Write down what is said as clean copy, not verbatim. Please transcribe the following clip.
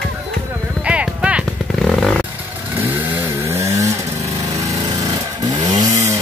Pak.